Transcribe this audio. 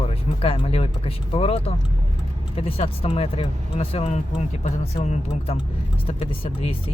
Вмикаємо лівий показчик повороту 50-100 метрів у населеному пункті, поза населеним пунктом 150-200.